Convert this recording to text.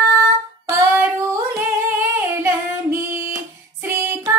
పరులేలని. Shri.